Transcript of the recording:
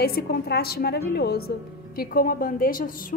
Esse contraste maravilhoso. Ficou uma bandeja